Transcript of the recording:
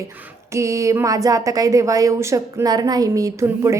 की माझं आता काही देवा येऊ शकणार नाही मी इथून पुढे.